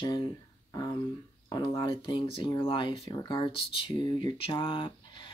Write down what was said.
On a lot of things in your life in regards to your job.